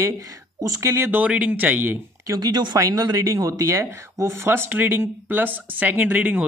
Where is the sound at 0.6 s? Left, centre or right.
Right.